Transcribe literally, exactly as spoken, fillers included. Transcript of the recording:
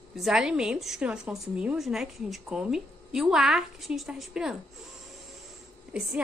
Os alimentos que nós consumimos, né, que a gente come, e o ar que a gente está respirando. Esse